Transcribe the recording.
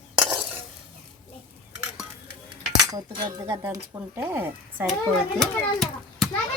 కొద్ది కొద్దిగా దంచుకుంటే సరిపోద్ది.